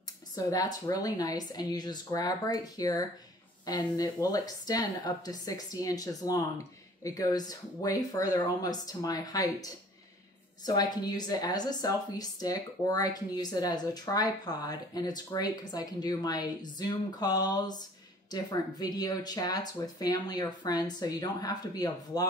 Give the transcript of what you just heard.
So that's really nice. And you just grab right here and it will extend up to 60 inches long. It goes way further, almost to my height. So I can use it as a selfie stick, or I can use it as a tripod. And it's great because I can do my Zoom calls, different video chats with family or friends. So you don't have to be a vlogger.